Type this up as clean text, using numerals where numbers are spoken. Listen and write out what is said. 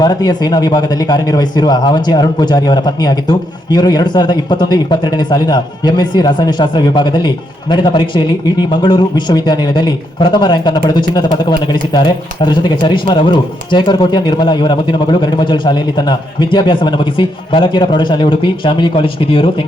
ಭಾರತೀಯ ಸೇನಾ ವಿಭಾಗದಲ್ಲಿ ಕಾರ್ಯನಿರ್ವಹಿಸುತ್ತಿರುವ ಹಾವಂಜೆ ಅರುಣ್ ಪೂಜಾರಿ ಅವರ ಪತ್ನಿಯಾಗಿದ್ದು, ಇವರು 2021-22ನೇ ಸಾಲಿನ ಎಂಎಸ್ಸಿ ರಸಾಯನಶಾಸ್ತ್ರ ವಿಭಾಗದಲ್ಲಿ ನಡೆದ ಪರೀಕ್ಷೆಯಲ್ಲಿ ಇಡೀ ಮಂಗಳೂರು ವಿಶ್ವವಿದ್ಯಾನಿಲಯದಲ್ಲಿ ಪ್ರಥಮ ರ್ಯಾಂಕ್ ಅನ್ನು ಪಡೆದು ಚಿನ್ನದ ಪದಕವನ್ನು ಗಳಿಸಿದ್ದಾರೆ. ಅದರ ಜೊತೆಗೆ ಚರಿಷ್ಮಾ ರವರು ಜಯಕರ್ ಕೋಟ್ಯ ನಿರ್ಮಲಾ ಇವರ ಮುದ್ದಿನ ಮಗಳು. ಗರಡಿಮಜಲ್ ಶಾಲೆಯಲ್ಲಿ ತನ್ನ ವಿದ್ಯಾಭ್ಯಾಸವನ್ನು ಮುಗಿಸಿ ಬಾಲಕಿಯರ ಪ್ರೌಢಶಾಲೆ ಉಡುಪಿ, ಶ್ಯಾಮಿಲಿ ಕಾಲೇಜ್ ಕಿದಿಯೂರು.